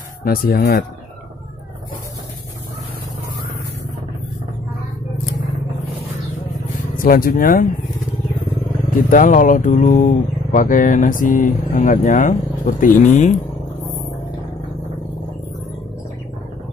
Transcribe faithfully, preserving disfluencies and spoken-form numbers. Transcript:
Nasi hangat. Selanjutnya kita loloh dulu pakai nasi hangatnya seperti ini.